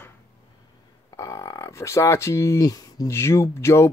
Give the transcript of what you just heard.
Versace, Joop,